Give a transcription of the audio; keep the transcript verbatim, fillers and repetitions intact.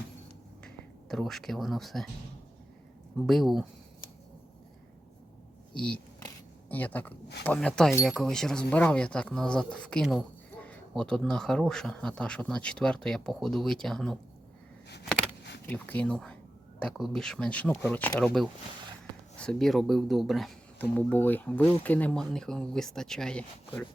Трошки воно все биву. І я так пам'ятаю, я колись розбирав, я так назад вкинув. От одна хороша, а та ж одна четверта я походу витягнув і вкинув. Так більш-менш, ну, коротше, робив. Собі робив добре. Тому були вилки нема, не вистачає.